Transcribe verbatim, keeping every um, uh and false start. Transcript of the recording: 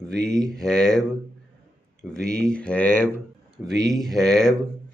We have, we have, we have.